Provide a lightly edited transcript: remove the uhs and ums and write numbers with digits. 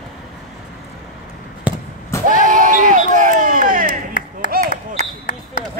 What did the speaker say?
Bello Nico!